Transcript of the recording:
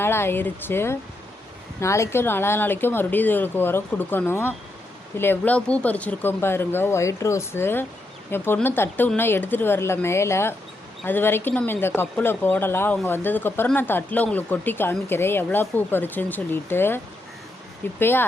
நாள் ஆயிடுச்சு. நாளைக்கோ நாலா நாளைக்கோ மறுபடியும் இதுகளுக்கு உரம் கொடுக்கணும். இதில் எவ்வளோ பூ பறிச்சிருக்கோம் பாருங்கள். ஒயிட் ரோஸு என் பொண்ணு தட்டு இன்னும் எடுத்துகிட்டு வரல மேலே. அது வரைக்கும் நம்ம இந்த கப்பில் போடலாம். அவங்க வந்ததுக்கப்புறம் நான் தட்டில் உங்களுக்கு கொட்டி காமிக்கிறேன் எவ்வளோ பூ பறிச்சுன்னு சொல்லிட்டு. இப்போயே.